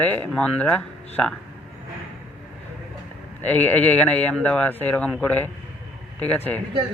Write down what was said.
মন্দ্রা সা, এই যে এখানে এম দেওয়া আছে এরকম করে, ঠিক আছে।